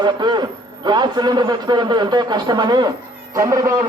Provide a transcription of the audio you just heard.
కాబట్టి gas cylinder తెచ్చుకోవాలంటే ఎంతో కష్టమని చంద్రబాబు.